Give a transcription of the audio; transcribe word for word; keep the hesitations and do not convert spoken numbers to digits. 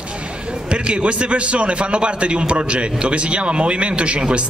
Perché queste persone fanno parte di un progetto che si chiama Movimento cinque Stelle.